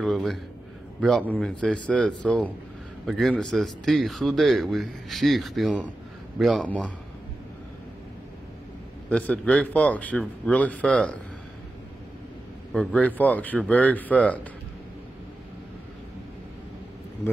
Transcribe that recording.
Regularly. Biapma means they said. So again it says Ti Khude we Sheikh Biapma. They said, Gray Fox, you're really fat. Or Gray Fox, you're very fat.